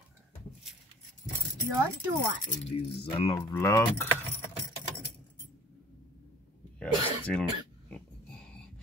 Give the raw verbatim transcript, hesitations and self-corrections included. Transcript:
Your door. The Zano vlog. We are still.